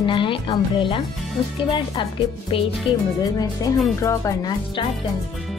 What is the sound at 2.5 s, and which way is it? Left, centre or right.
Speech, left.